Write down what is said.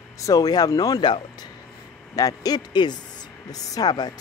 So we have no doubt that it is the Sabbath.